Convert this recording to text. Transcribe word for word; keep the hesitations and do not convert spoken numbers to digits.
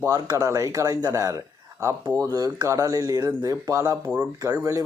பாற்கடலை கடைந்தனர். அப்போது கடலில் இருந்து பல பொருட்கள் வெளி.